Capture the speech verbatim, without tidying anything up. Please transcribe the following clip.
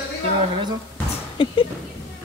¿Quieren hacer eso?